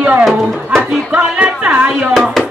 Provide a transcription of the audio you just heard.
Ayọ̀ o, àti kọ lẹ́tà ayọ̀.